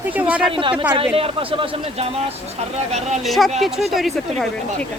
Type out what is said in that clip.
থেকে অর্ডার করতে পারবেন। আর পাশাপাশি আপনি জামা, সাররা, গাররা, লেহেঙ্গা সব কিছুই তৈরি করতে পারবেন। ঠিক আছে।